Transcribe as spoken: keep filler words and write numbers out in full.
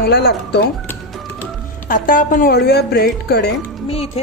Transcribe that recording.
चांगला लागतो. आता आपण वळूया ब्रेडकडे. मी इथे.